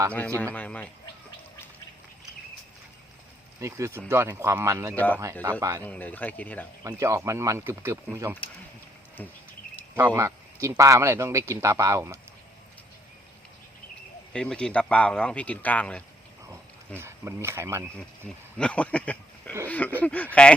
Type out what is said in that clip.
เคยกินไหม ไม่ไม่ไม่ นี่คือสุดยอดแห่งความมันนะจะบอกให้ เดี๋ยว ตาปลาเนี่ย เดี๋ยวจะค่อยกินทีหลัง มันจะออกมันๆกรึบๆคุณผู้ชมชอบมากกินปลาเมื่อไหร่ต้องได้กินตาปลาผมอะ พี่ไม่กินตาปลาหรอกน้องพี่กินก้างเลย มันมีไขมัน แข็ง